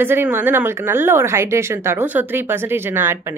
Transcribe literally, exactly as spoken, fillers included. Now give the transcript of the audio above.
Glycerin வந்து நம்மளுக்கு நல்ல ஒரு ஹைட்ரேஷன் தரும். So three percentage நான் ஆட் பண்ணி.